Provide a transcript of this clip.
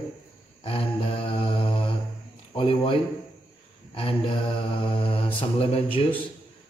And olive oil and some lemon juice.